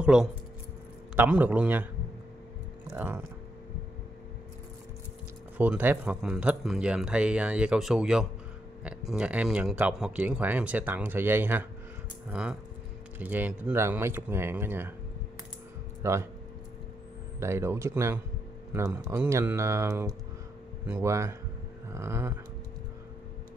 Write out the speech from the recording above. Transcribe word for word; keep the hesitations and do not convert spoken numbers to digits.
Luôn, tắm được luôn nha. Đó. Full thép, hoặc mình thích mình về mình thay dây cao su vô. Nhà em nhận cọc hoặc chuyển khoản em sẽ tặng sợi dây ha. Đó. Sợi dây tính ra mấy chục ngàn cả nhà. Rồi, đầy đủ chức năng. Nằm ấn nhanh uh, qua. Đó.